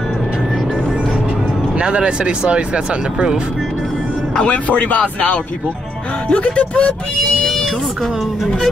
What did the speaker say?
Now that I said he's slow, he's got something to prove. I went 40 miles an hour, people. Look at the puppies! Go, go. Hi,